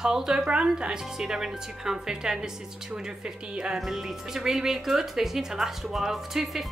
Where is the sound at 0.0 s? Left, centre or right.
Centre.